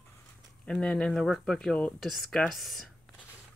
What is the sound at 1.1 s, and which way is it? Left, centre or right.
Speech, centre.